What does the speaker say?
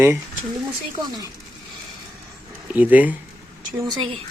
Chilli mosaic വന്നേ. ഇത് chilli mosaic.